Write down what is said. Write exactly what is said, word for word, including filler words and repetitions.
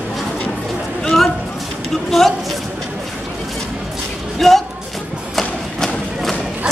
Jalan. Di depan. Gerak.